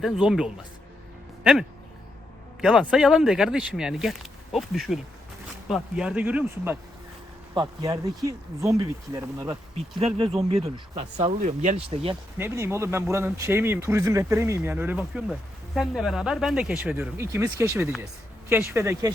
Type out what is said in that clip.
Zombi olmaz. Değil mi? Yalansa yalan de kardeşim yani, gel. Hop düşüyordum. Bak yerde görüyor musun bak. Bak yerdeki zombi bitkileri bunlar bak. Bitkiler bile zombiye dönüş. Lan sallıyorum gel işte gel. Ne bileyim oğlum ben buranın şey miyim, turizm rehberi miyim yani, öyle bakıyorum da. Senle beraber ben de keşfediyorum. İkimiz keşfedeceğiz. Keşfede.